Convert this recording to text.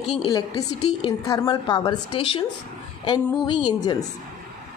Electricity in thermal power stations and moving engines.